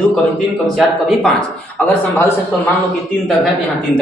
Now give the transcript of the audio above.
2, कभी 3, कभी 4, कभी 5। अगर संभावित क्षेत्रफल मान लो कि 3 तक है तो यहाँ 3।